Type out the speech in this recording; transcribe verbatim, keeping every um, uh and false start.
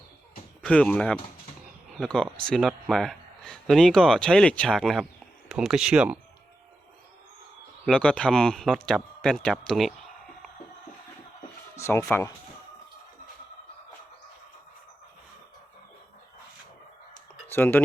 เพิ่มนะครับ แล้วก็ซื้อน็อตมา ตัวนี้ก็ใช้เหล็กฉากนะครับ ผมก็เชื่อม แล้วก็ทำน็อตจับแป้นจับตรงนี้ สองฝั่ง ส่วนตัว